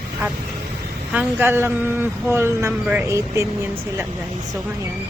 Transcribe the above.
At hanggang lang hall number 18 yun sila, guys. So ngayon,